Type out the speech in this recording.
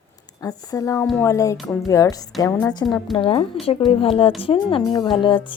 আসসালামু আলাইকুম ভিউয়ার্স, কেমন আছেন আপনারা? আশা করি ভালো আছেন, আমিও ভালো আছি।